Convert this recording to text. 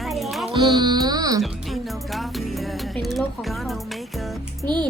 อืม เป็นโลกของชอบ นี่